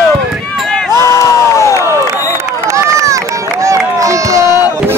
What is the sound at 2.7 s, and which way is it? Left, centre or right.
Run, right.